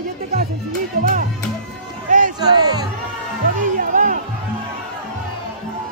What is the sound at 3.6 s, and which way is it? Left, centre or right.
Music, right.